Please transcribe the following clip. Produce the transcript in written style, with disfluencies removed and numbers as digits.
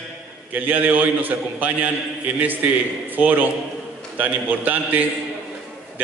Que el día de hoy nos acompañan en este foro tan importante.